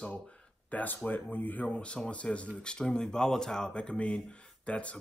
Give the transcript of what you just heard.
So that's what, when you hear when someone says it's extremely volatile, that can mean that's a